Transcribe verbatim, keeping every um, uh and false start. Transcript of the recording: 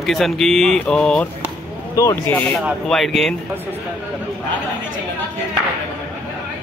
किशन की और डॉट गेंद, वाइड गेंद।